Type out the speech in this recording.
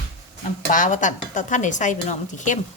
น้ำปลาว่าตัดท่านได้ใส่พี่น้องมันสิเข้ม